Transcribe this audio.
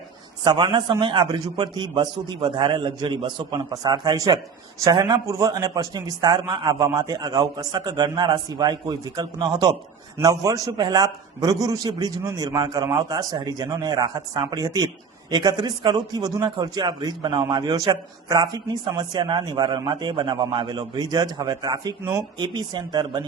સવારના સમયે આ બ્રિજ ઉપરથી 200થી વધારે લક્ઝરી બસો પણ પસાર થાય છે. શહેરના પૂર્વ અને પશ્ચિમ વિસ્તારમાં આવવા માટે અગાઉ કસક ગરનાળા સિવાય કોઈ વિકલ્પ ન હતો. 9 વર્ષ પહેલા ભૃગુ ઋષિ બ્રિજનું નિર્માણ કરવામાં આવતા શહેરીજનોને રાહત સાંપડી હતી. 31 કરોડથી વધુના ખર્ચે આ બ્રિજ બનાવવામાં આવ્યો છે. ટ્રાફિકની સમસ્યાના નિવારણ માટે બનાવવામાં આવેલો બ્રિજ જ હવે ટ્રાફિકનું એપી સેન્ટર બની.